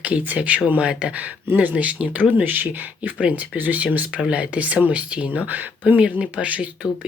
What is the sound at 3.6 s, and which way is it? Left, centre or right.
Speech, right.